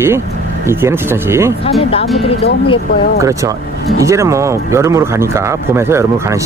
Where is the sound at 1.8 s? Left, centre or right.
Centre.